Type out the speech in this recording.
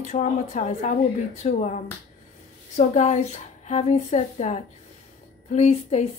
Traumatized. I will be too. So guys, having said that, please stay